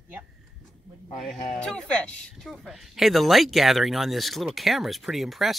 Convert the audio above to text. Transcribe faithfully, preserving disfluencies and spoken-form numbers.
Yep. I have two fish. Two fish. Hey, the light gathering on this little camera is pretty impressive.